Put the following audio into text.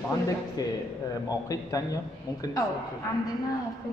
عندك مواقيت تانية ممكن؟ آه، عندنا في.